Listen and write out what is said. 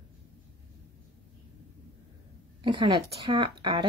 And kind of tap at